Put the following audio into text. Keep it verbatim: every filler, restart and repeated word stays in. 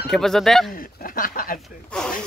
¿Qué pasó, te?